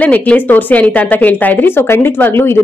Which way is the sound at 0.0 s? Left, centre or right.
Centre.